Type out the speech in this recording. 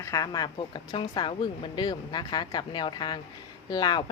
นะคะ มาพบกับช่องสาววึ่งเหมือนเดิมนะคะ กับแนวทางลาว